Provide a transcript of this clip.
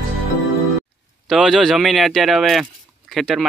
તો જો જમીને અત્યારે હવે ખેતરમાં.